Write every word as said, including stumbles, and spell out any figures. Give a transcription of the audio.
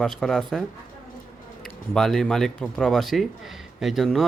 Pass করা আছে। বালি মালিক প্রবাসী, এই জন্য।